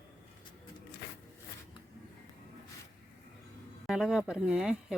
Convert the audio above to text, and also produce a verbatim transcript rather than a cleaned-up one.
மிளகா பாருங்கள்.